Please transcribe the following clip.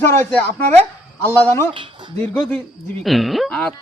হয়েছে আপনারে আল্লাহ জানো দীর্ঘজীবী।